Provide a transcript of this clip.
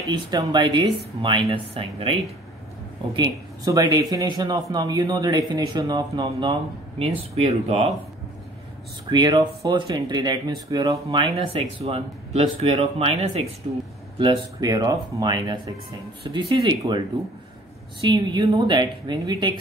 Each term by this minus sign, right? Okay, so by definition of norm, you know the definition of norm. Norm means square root of square of first entry, that means square of minus x1 plus square of minus x2 plus square of minus xn. So this is equal to, see, you know that when we take